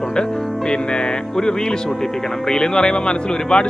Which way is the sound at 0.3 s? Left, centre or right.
Left.